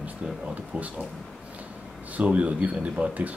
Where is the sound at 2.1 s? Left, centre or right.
Right.